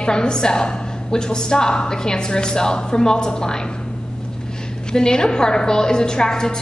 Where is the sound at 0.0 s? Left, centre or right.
Centre.